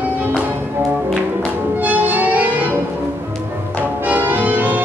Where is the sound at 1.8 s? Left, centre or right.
Centre.